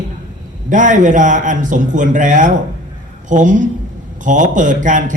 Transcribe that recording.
ได้เวลาอันสมควรแล้ว ผมขอเปิดการแข่ง